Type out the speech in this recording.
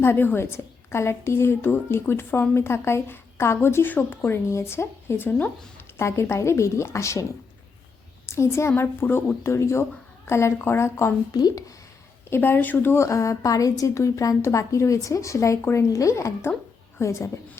ভাবে হয়েছে। কালারটি যেহেতু লিকুইড ফর্মে থাকায় কাগজই সোপ করে নিয়েছে, সেই জন্য দাগের বাইরে বেরিয়ে আসেনি। এই যে আমার পুরো উত্তরীয় কালার করা কমপ্লিট। এবার শুধু পাড়ের যে দুই প্রান্ত বাকি রয়েছে সেলাই করে নিলেই একদম হয়ে যাবে।